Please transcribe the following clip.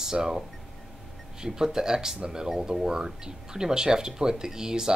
So if you put the X in the middle of the word, you pretty much have to put the E's,